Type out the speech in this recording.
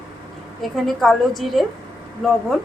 এখানে কালো জিরে, লবণ।